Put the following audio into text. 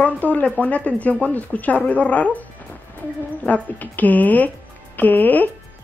Pronto le pone atención cuando escucha ruidos raros. ¿Qué? ¿Qué?